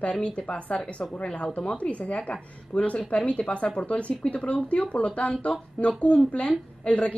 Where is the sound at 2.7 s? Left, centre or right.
Centre.